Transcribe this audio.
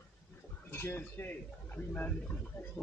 Çünkü şey, mermisi.